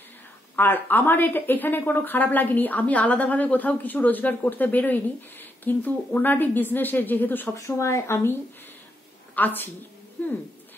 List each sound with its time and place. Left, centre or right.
0.6 s a woman's voice: left
7.5 s a woman's voice: left